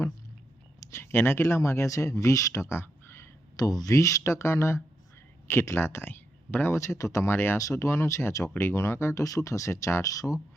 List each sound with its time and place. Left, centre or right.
0.9 s a sound: left
1.1 s speech: left
3.6 s speech: left
3.9 s speech: left
4.2 s speech: left
6.7 s speech: left
7.3 s speech: left
7.6 s speech: left
8.5 s speech: left
9.2 s speech: left